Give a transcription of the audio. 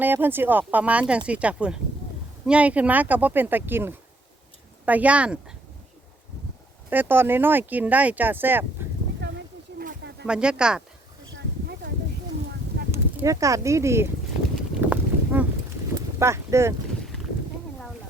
แน่เพิ่นสิออกประมาณจังสิจ้ะพุ่น ใหญ่ขึ้นมาก็บ่เป็นตะกิน ตะย่าน แต่ตอนน้อยๆกินได้จ้ะแซ่บ บรรยากาศ บรรยากาศดีดีๆไปเดิน ไม่เห็นเราเหรอ